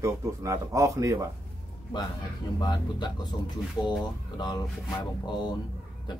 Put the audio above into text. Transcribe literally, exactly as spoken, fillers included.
ទស្សនាទាំងអស់គ្នាបាទ។ បាទ ហើយខ្ញុំបាទពុទ្ធៈក៏សូមជូនពរទៅដល់ពុកម៉ែបងប្អូនទាំង